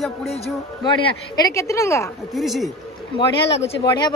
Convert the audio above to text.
ପୁଡ଼େଇଛୁ। ବଢିଆ। ଏଇଟା କେତେ ଟଙ୍କା? 30। ବଢିଆ ଲାଗୁଛି, ବଢିଆ।